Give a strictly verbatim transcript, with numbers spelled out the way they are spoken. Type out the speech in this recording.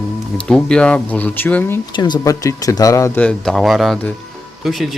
Dubia, bo rzuciłem i chciałem zobaczyć, czy da radę, dała radę. Tu siedzi.